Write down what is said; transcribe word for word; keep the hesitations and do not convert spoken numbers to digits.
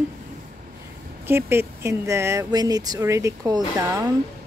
Keep it in the, when it's already cooled down.